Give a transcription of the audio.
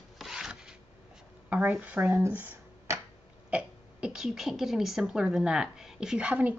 All right, friends, you can't get any simpler than that. If you have any